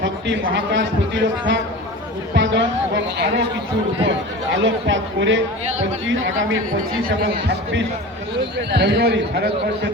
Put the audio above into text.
শক্তি, মহাকাশ, প্রতিরক্ষা, উৎপাদন এবং আরও কিছুর উপর আলোকপাত করে আগামী 25 এবং 26 ফেব্রুয়ারি ভারতবর্ষের।